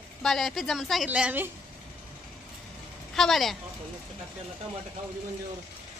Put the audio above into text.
बाल्याला pizza म्हणून सांगितलंय आम्ही. खा बाल्या. आपण नुसतं का त्याला टमाटर खाऊ दे म्हणल्यावर.